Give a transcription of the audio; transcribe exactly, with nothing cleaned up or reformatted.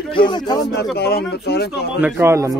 Նկարել եմ։